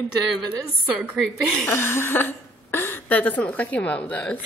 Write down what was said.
I do, but it's so creepy. That doesn't look like your mum though.